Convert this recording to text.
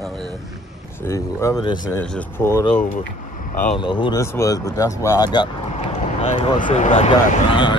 Out here. See, whoever this is just pulled over. I don't know who this was, but that's why I got. I ain't gonna say what I got, but I